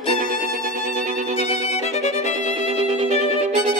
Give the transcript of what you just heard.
(no speech)